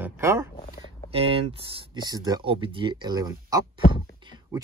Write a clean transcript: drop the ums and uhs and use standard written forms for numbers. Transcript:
car, and this is the OBDeleven app, which